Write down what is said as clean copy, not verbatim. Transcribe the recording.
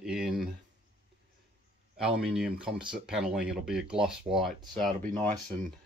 In aluminium composite paneling. It'll be a gloss white, so it'll be nice and